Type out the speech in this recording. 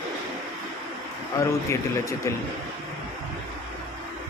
68 லட்சத்தில்.